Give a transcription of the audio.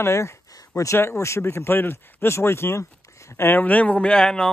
There, which that should be completed this weekend. And then we're gonna be adding on.